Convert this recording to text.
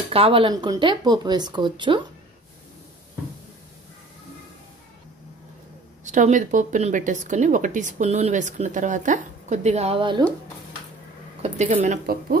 కావాలనుకుంటే పోపు వేసుకోవచ్చు. స్టవ్ మీద పోపు పెనం పెట్టేసుకుని 1 టీ స్పూన్ నూనె వేసుకున్న తర్వాత కొద్దిగా ఆవాలు, కొద్దిగా మినప్పప్పు.